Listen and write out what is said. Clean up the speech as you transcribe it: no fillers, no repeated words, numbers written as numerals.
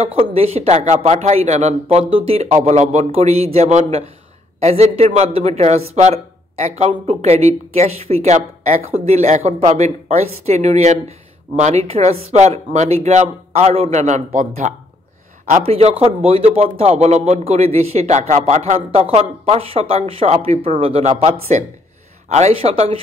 যখন দেশে টাকা পাঠাই নানান পদ্ধতির অবলম্বন করি, যেমন এজেন্টের মাধ্যমে transfer, account to credit, cash pick up, এখন দিল এখন পাবেন, Western Union, money transfer, MoneyGram, আরও নানান পন্থা। আপনি যখন বৈধ পন্থা অবলম্বন করে দেশে টাকা পাঠান তখন 5% আপনি প্রণোদনা পাচ্ছেন, 2.5%